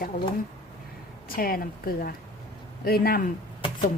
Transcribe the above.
จะเอาลงแช่น้ำเกลือ เอ้ยน้ำส้ม